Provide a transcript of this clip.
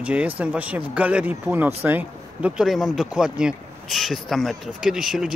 Jestem właśnie w Galerii Północnej, do której mam dokładnie 300 metrów. Kiedyś się ludzie